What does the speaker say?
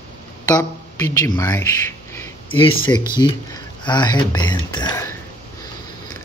Top demais. Esse aqui arrebenta.